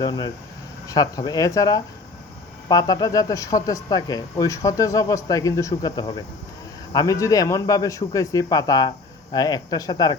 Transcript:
ধরনের স্বাদ হবে। এছাড়া পাতাটা যাতে সতেজ থাকে, ওই সতেজ অবস্থায় কিন্তু শুকাতে হবে। আমি যদি এমনভাবে শুকাইছি পাতা একটার সাথে আরেক।